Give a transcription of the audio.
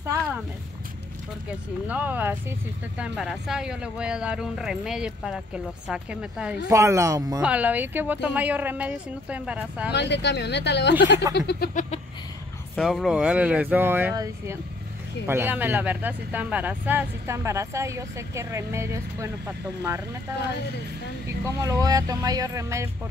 Embarazada, porque si no, así, si usted está embarazada, yo le voy a dar un remedio para que lo saque, me está diciendo. Palama. Para ver que voy a tomar yo remedio si no estoy embarazada. Mal de camioneta le va a dar. Está aflojar el estómago, Estaba diciendo. Dígame la verdad, si está embarazada, si está embarazada, yo sé qué remedio es bueno para tomar, me estaba diciendo. ¿Y cómo lo voy a tomar yo remedio?